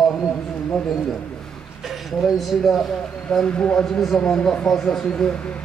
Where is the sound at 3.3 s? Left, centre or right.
Left.